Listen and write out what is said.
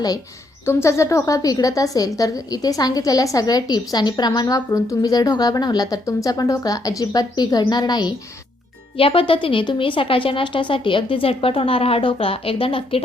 तुमचा जर ढोकळा बिघडत असेल तर इथे सांगितलेल्या सगळ्या टिप्स आणि प्रमाण वापरून तुम्ही जर ढोकळा बनवला तर तुमचा पण ढोकळा अजिबात बिघडणार नाही. या पद्धतीने तुम्ही सकाळच्या नाश्त्यासाठी अगदी झटपट होणारा हा ढोकळा एकदा नक्की.